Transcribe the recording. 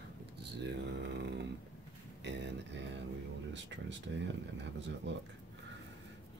Zoom in, and we will just try to stay in. And how does that look?